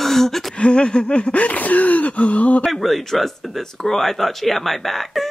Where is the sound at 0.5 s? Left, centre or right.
Left.